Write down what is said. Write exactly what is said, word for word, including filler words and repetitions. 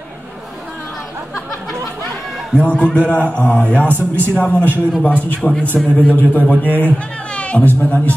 Milan Kundera a já jsem kdysi dávno našel jednu básničku a nic jsem nevěděl, že to je od něj. A my jsme na ní.